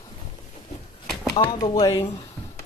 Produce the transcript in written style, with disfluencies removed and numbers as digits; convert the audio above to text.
All the way.